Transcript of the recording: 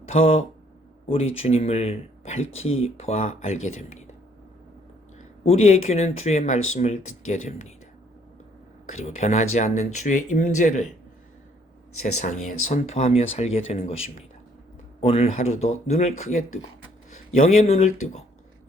더 우리 주님을 밝히 보아 알게 됩니다. 우리의 귀는 주의 말씀을 듣게 됩니다. 그리고 변하지 않는 주의 임재를 세상에 선포하며 살게 되는 것입니다. 오늘 하루도 눈을 크게 뜨고 영의 눈을 뜨고.